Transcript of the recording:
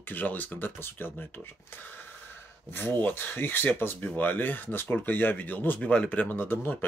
Кинжал и Искандер, по сути, одно и то же. Вот, их все позбивали, насколько я видел. Ну, сбивали прямо надо мной,